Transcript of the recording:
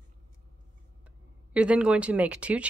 You're then going to make 2